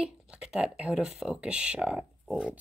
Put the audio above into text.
Look at that out of focus shot. Old